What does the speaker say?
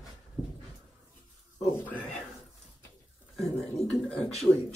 Okay. And then you can actually